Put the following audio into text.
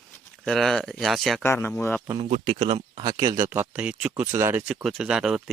तर ह्या अशा कारणामुळे आपण गुट्टी कलम हा केला जातो. आत्ता हे चिक्कूचं झाड आहे, चिक्कूच्या झाडावरती.